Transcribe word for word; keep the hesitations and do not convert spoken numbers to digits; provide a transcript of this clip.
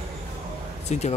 Xin chào.